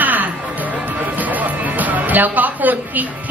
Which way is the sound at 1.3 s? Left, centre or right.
Right.